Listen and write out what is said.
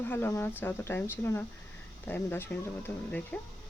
ভালো, আমার আজকে অত টাইম ছিল না, তাই আমি 10 মিনিটের মতো রেখে।